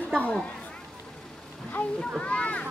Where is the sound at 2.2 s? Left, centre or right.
Left.